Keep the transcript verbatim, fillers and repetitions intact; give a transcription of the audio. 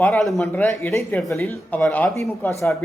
பாராளுமன்ற இடைத்தேர்தலில் அவர் அதிமுக சார்பில்.